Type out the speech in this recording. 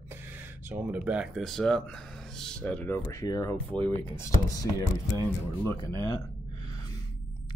So I'm going to back this up, set it over here. Hopefully we can still see everything that we're looking at.